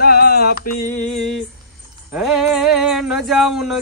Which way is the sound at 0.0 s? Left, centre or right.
Left.